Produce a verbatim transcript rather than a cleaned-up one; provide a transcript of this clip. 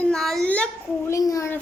നല്ല കൂളിംഗ് ആണ്.